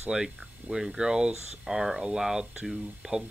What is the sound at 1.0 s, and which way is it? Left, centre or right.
Speech, centre.